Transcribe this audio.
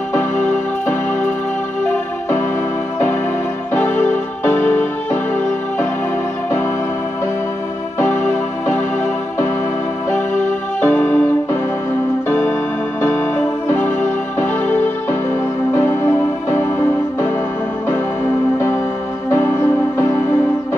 (no speech)